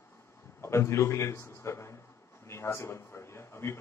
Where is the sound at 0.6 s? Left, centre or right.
Left.